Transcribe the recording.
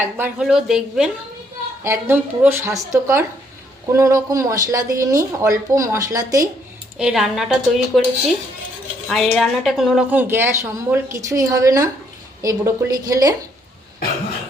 একবার হলেও দেখবেন, একদম পুরো স্বাস্থ্যকর, কোনো রকম মশলা দিইনি, অল্প মশলাতেই এই রান্নাটা তৈরি করেছি। আর এই রান্নাটা কোনো রকম গ্যাস অম্বল কিছুই হবে না এই ব্রোকলি খেলে।